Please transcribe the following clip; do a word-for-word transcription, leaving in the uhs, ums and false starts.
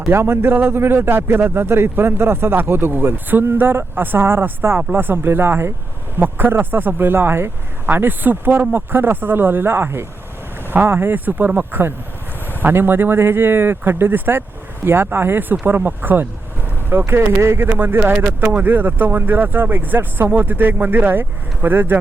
या मंदिराला तुम्ही जर टॅप केलात ना, तर इथपर्यंत रस्ता दाखवतो गुगल. सुंदर असा हा रस्ता आपला संपलेला आहे. मक्खन रस्ता संपलेला आहे आणि सुपर मक्खन रस्ता चालू झालेला आहे. हा आहे सुपर मक्खन आणि मध्ये मध्ये हे जे खड्डे दिसत आहेत, यात आहे सुपर मक्खन. ओके, हे एक इथे मंदिर आहे, दत्त मंदिर. दत्त मंदिराच्या एक्झॅक्ट समोर तिथे एक मंदिर आहे, म्हणजे.